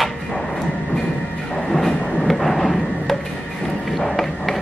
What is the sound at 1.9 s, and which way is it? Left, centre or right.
Train, left.